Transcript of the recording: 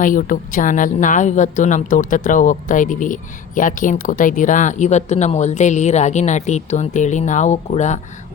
YouTube channel. ನಾವಿವತ್ತು ನಮ್ಮ ತೋಟದ ಹತ್ರ ಹೋಗ್ತಾ ಇದ್ದೀವಿ. ಯಾಕೆ ಅಂದ್ಕೋತಾ ಇದ್ದೀರಾ? ಇವತ್ತು ನಮ್ಮ ಹೊಲದಲ್ಲಿ ರಾಗಿ ನಾಟಿ ಇತ್ತು ಅಂತೇಳಿ ನಾವು ಕೂಡ.